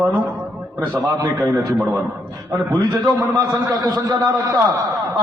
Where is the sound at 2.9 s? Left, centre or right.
Right.